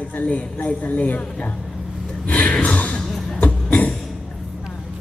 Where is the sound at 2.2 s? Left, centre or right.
Left.